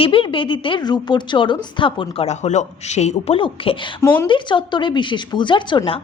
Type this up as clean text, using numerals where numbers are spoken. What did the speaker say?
দেবীর বেদিতে রূপোর চরণ স্থাপন করা হলো। সেই উপলক্ষে মন্দির চত্বরে বিশেষ পূজার্চনা।